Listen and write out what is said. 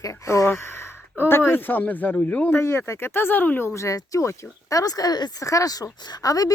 О, так ви Ой, саме за рулем. Та є таке. Та за рулем же, тьотю. Та хорошо. А ви